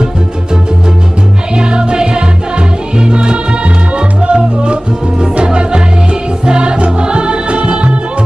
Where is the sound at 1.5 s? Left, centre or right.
Right.